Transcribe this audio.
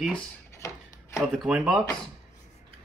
Piece of the coin box.